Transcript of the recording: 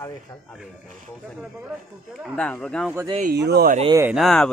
अन्त हाम्रो गाउँको चाहिँ हिरो अरे होइन अब।